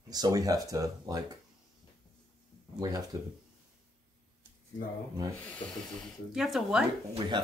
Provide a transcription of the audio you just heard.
So we have to, like, we have to. No. Right? You have to what? We have.